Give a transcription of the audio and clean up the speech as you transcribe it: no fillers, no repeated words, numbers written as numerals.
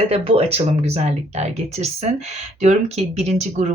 De bu açılım güzellikler getirsin. Diyorum ki birinci grup.